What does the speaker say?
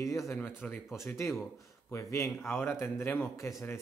Vídeos de nuestro dispositivo. Pues bien, ahora tendremos que seleccionar.